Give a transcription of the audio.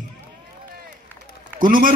Cu numărul